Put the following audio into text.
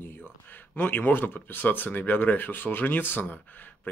Нее. Ну и можно подписаться на биографию Солженицына.